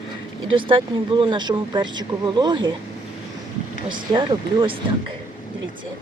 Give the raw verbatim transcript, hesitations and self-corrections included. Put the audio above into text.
І достатньо було нашому перчику вологи. Ось я роблю ось так. Дивіться.